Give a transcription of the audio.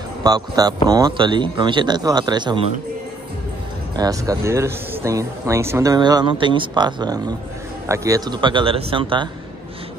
O palco tá pronto ali. Provavelmente ele deve estar lá atrás se arrumando. As cadeiras tem lá em cima também, mas ela não tem espaço, né? Não. Aqui é tudo pra galera sentar.